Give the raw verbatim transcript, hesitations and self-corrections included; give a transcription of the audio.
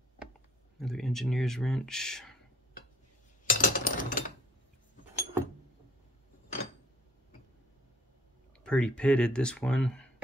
Another engineer's wrench. Pretty pitted, this one.